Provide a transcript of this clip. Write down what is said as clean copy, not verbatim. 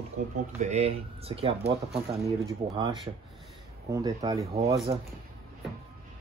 .com.br. Isso aqui é a bota pantaneiro de borracha com um detalhe rosa.